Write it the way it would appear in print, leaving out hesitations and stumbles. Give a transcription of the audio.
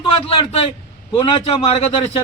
लढतंय, कोणाच्या मार्गदर्शन.